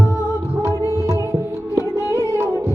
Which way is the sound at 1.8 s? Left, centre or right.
Left.